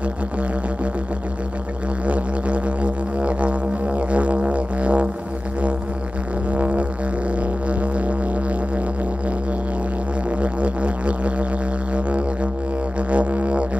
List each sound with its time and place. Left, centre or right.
2.0 s music: right
6.5 s music: right
10.4 s music: right
13.1 s music: right